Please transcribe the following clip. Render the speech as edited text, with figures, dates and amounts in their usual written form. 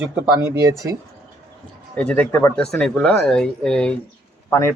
যুক্ত পানি দিয়েছি। এই যে দেখতে পারতেছেন এগুলা এই পানির।